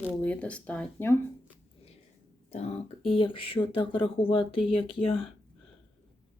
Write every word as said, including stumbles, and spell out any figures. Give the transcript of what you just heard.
Були достатньо. Так, і якщо так рахувати, як я.